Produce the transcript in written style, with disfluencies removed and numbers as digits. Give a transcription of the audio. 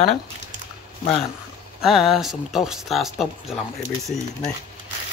ហ្នឹងបាទអាសំទោស start stop ច្រឡំ ABC នេះ។